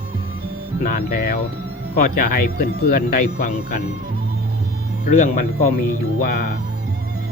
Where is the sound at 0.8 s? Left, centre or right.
Left.